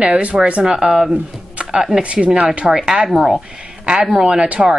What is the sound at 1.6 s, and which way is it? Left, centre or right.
Music, centre.